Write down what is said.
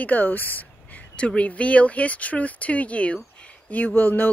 Ghost to reveal his truth to you, you will no